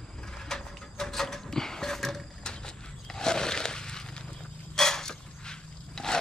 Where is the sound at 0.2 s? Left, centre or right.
Left.